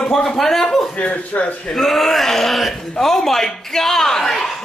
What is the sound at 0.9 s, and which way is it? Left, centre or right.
Speech, left.